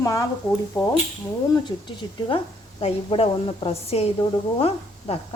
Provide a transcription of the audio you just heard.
മാവ് കൂടിപ്പോവും. 3 ചുറ്റ് ചുറ്റുക. ഇവിടെ ഒന്ന് പ്രസ് ചെയ്ത് കൊടുക്കുക.